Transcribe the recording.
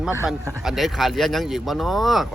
มาปั่น อันใดขาดเหลือหยังอีกบ่น้อ